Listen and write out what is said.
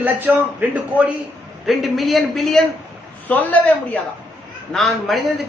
லட்சம், 2 கோடி, 2 million, billion சொல்லவே முடியாதான். நான் மனிதனுக்கு.